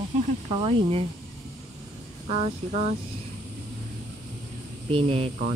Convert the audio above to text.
かわいいね。ゴシゴシ。美猫。